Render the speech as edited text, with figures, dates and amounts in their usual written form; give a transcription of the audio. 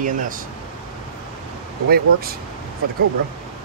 BMS. The way it works for the Cobra.